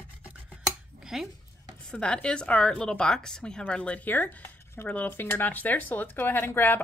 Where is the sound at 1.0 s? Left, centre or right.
Centre.